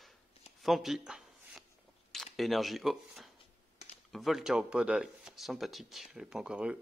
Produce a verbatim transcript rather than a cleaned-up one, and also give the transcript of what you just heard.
Fampi, Énergie Eau, Volcaropod, sympathique, je l'ai pas encore eu.